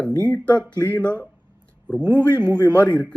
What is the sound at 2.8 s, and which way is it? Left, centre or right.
Speech, centre.